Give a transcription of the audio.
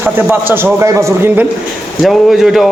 সাথে বাচ্চা সহ গাই বাছুর কিনবেন, যেমন ওই যে ওইটা।